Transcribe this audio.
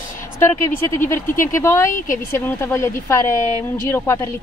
Spero che vi siate divertiti anche voi, che vi sia venuta voglia di fare un giro qua per l'Italia.